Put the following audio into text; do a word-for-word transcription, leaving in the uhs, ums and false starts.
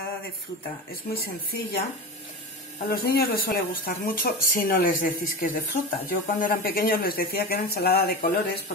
De fruta es muy sencilla. A los niños les suele gustar mucho si no les decís que es de fruta. Yo cuando eran pequeños les decía que era ensalada de colores.